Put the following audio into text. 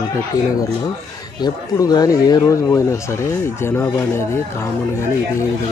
Tea నగర్లో ఎప్పుడు కానీ ఏ రోజు పోయినా సరే జనాభా అనేది కామన్గానే ఇదే విధంగా.